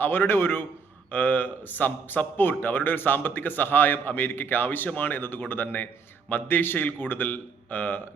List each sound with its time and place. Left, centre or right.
0.0 s a man's voice: left